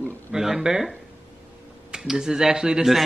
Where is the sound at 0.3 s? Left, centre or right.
Centre.